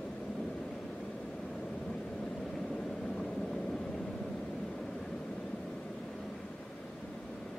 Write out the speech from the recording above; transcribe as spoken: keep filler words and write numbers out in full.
(no speech)